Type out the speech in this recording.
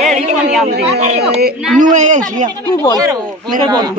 New है, तू बोल, मेरे बोल।